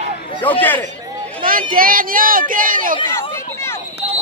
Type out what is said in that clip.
Go get it. Come on, Daniel! Daniel!